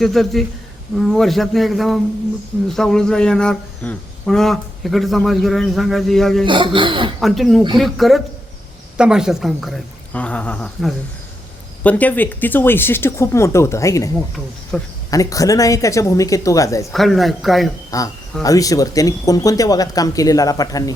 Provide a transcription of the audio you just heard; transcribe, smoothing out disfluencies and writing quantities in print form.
तर ती वर्षातनं एकदा सावळजला येणार. पुन्हा इकडे तमाशगिरांनी सांगायचं या या तिकडे, आणि ते नोकरी करत तमाशात काम करायचं. हा हा हा हा असं. पण त्या व्यक्तीचं वैशिष्ट्य खूप मोठं होतं, आहे की नाही? मोठं होतं तर. आणि खलनायकाच्या भूमिकेत तो गाजायचा. खलनायक कायम. आयुष्यभर त्यांनी कोणकोणत्या भागात काम केलेलं लाला पठाणनी?